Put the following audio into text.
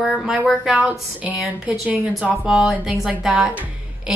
My workouts and pitching and softball and things like that.